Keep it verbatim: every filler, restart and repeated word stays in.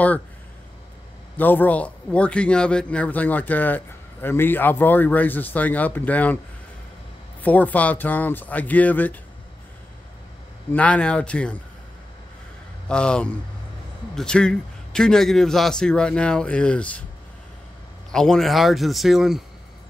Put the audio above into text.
The overall working of it and everything like that. And me, I've already raised this thing up and down four or five times. I give it nine out of ten. Um, the two, two negatives I see right now is I want it higher to the ceiling.